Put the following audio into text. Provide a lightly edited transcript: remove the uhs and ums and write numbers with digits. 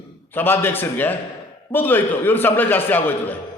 ಸಭಾಧ್ಯಕ್ಷರಿಗೆ, ಮುಗ್ದೋಯ್ತು, ಇವ್ರ ಸಂಬಳ ಜಾಸ್ತಿ ಆಗೋಯ್ತದೆ.